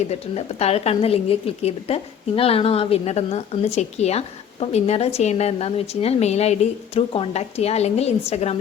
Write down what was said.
ചെയ്തിട്ടുണ്ട്. അപ്പോൾ താഴെ കാണുന്ന ലിങ്ക് ക്ലിക്ക് ചെയ്തിട്ട് നിങ്ങളാണോ ആ വിന്നർ എന്ന് ഒന്ന് ചെക്ക് ചെയ്യുക. അപ്പം വിന്നർ ചെയ്യേണ്ടത് എന്താണെന്ന് വെച്ച് കഴിഞ്ഞാൽ mail ID through contact ചെയ്യുക, അല്ലെങ്കിൽ ഇൻസ്റ്റാഗ്രാമിൽ.